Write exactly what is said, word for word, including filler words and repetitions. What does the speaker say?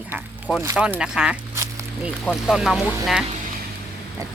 ค่ะโคนต้นนะคะ นี่โคนต้นมะมุดนะ